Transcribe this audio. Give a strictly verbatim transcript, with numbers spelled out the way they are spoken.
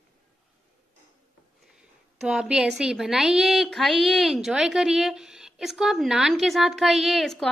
तो आप भी ऐसे ही बनाइए, खाइए, एंजॉय करिए। इसको आप नान के साथ खाइए, इसको।